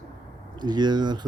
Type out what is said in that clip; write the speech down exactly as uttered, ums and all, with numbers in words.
İlgilenen